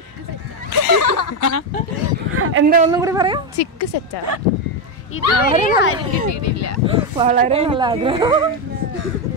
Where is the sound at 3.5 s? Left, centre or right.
Left.